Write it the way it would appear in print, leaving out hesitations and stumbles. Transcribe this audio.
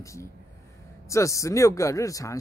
题。这16个日常。